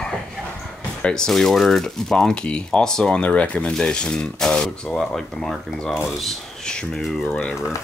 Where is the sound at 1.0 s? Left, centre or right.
Centre.